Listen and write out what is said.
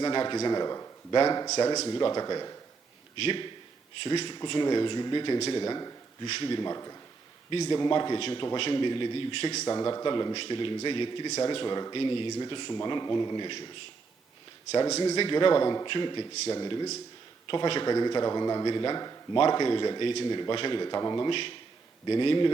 Herkese merhaba. Ben servis müdürü Atakaya. Jeep, sürüş tutkusunu ve özgürlüğü temsil eden güçlü bir marka. Biz de bu marka için Tofaş'ın belirlediği yüksek standartlarla müşterilerimize yetkili servis olarak en iyi hizmeti sunmanın onurunu yaşıyoruz. Servisimizde görev alan tüm teknisyenlerimiz Tofaş Akademi tarafından verilen markaya özel eğitimleri başarıyla tamamlamış, deneyimli.